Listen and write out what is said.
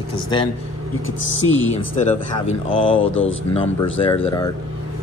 Because then you could see, instead of having all those numbers there that are